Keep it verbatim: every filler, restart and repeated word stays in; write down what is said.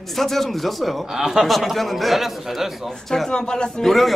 스타트가 좀 늦었어요. 열심히 뛰었는데. 잘했어, 잘 잘했어. 스타트만 빨랐으면. 요령이.